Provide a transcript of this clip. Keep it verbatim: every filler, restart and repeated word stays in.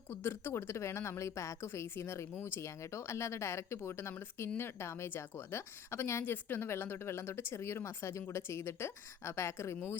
കുതിർത്ത് കൊടുത്തിട്ട് വേണം നമ്മൾ ഈ പാക്ക് ഫേസിൽ നിന്ന് റിമൂവ് ചെയ്യാൻ കേട്ടോ. അല്ലാതെ ഡയറക്റ്റ് പോയിട്ട് നമ്മുടെ സ്കിന്ന് ഡാമേജ് ആക്കും അത്. അപ്പോൾ ഞാൻ ജസ്റ്റ് ഒന്ന് വെള്ളം തൊട്ട് വെള്ളം തൊട്ട് ചെറിയൊരു മസാജും കൂടെ ചെയ്തിട്ട് പാക്ക് റിമൂവ്.